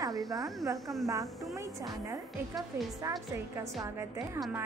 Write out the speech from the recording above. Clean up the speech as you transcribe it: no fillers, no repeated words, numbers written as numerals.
Everyone, welcome back to my channel. एक बार फिर से आप सभी का स्वागत है हमारे।